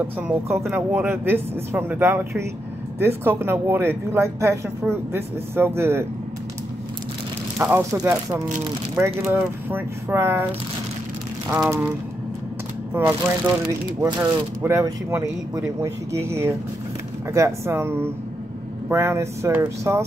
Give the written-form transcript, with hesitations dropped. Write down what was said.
Some more coconut water. This is from the Dollar Tree. This coconut water, if you like passion fruit, this is so good. I also got some regular French fries for my granddaughter to eat with her, whatever she want to eat with it when she get here. I got some brown and served sausage.